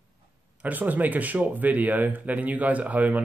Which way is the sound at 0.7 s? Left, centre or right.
Right.